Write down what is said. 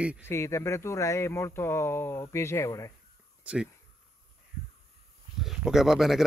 Sì, temperatura è molto piacevole. Sì. Ok, va bene, grazie.